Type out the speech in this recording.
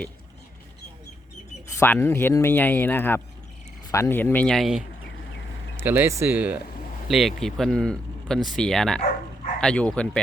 ฝันเห็นแม่ใหญ่นะครับ ฝันเห็นแม่ใหญ่ ก็เลยซื้อเลขที่เพิ่นเสียน่ะ อายุเพิ่น